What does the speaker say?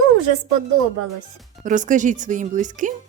Дуже сподобалось. Розкажіть своїм близьким.